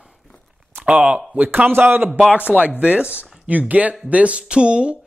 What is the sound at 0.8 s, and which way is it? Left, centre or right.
Speech, right.